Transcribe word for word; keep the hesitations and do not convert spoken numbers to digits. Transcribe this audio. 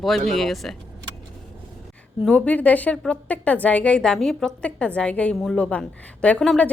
ভয় ভেঙে গেছে। নবীর দেশের প্রত্যেকটা জায়গায় দামি, প্রত্যেকটা জায়গায় মূল্যবান। তো এখন আমরা।